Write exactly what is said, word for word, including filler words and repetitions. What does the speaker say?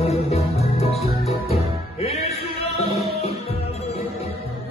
It's now or never.